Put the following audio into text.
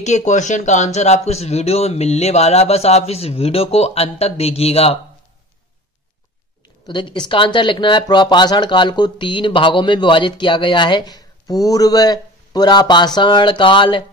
एक क्वेश्चन का आंसर आपको इस वीडियो में मिलने वाला, बस आप इस वीडियो को अंत तक देखिएगा। तो देखिए इसका आंसर लिखना है, पुरापाषाण काल को 3 भागों में विभाजित किया गया है, पूर्व पुरापाषाण काल,